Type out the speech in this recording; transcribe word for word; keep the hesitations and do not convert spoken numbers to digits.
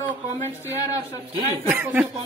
Comment, share और subscribe.